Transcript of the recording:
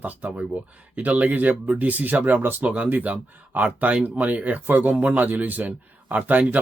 থাকতাম অইবো। ইটার লাগি যে ডিসি সাবরে আমরা স্লোগান দিতাম, আর তাইন মানে এক পয়গম্বর নাজিল অইছইন, আর তাইন ইটা